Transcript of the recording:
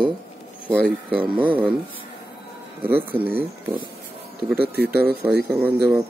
phi का मान रखने पर, तो बेटा थीटा व फाई का मान जब आप